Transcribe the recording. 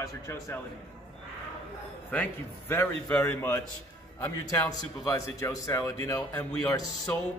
Joe Saladino. Thank you very, very much. I'm your town supervisor, Joe Saladino, and we are so